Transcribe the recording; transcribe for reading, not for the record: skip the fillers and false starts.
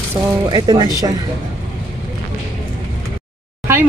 So, eto na siya. Hi.